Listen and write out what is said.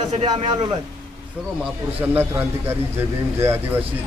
त्यासाठी आम्ही आलेलो आहे. सर्व महापुरुषांना क्रांतिकारी जय भीम, जय आदिवासी.